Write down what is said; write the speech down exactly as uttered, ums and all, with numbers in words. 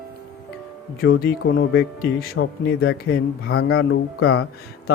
যদি কোনো ব্যক্তি স্বপ্নে দেখেন ভাঙা নৌকা।